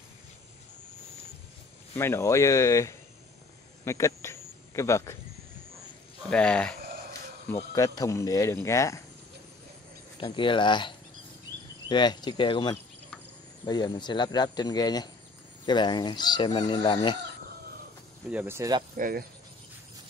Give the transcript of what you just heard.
Máy nổ với máy kích, cái vật và một cái thùng để đựng cá. Trong kia là ghe, chiếc ghe của mình. Bây giờ mình sẽ lắp ráp trên ghe nha. Các bạn xem mình đi làm nha. Bây giờ mình sẽ lắp.